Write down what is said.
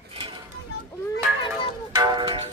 엄마.